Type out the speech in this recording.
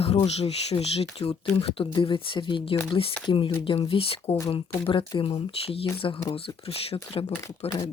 Загрожує щось життю тим, хто дивиться відео, близьким людям, військовим, побратимам, чи є загрози, про що треба попередити.